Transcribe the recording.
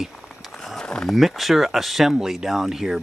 Mixer assembly down here.